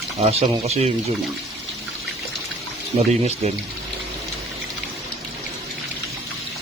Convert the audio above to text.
Asa mo kasi medyo malinis din.